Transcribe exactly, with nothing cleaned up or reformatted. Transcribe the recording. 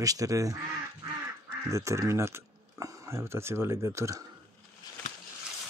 Creștere determinată. Ia uitați-vă legătură.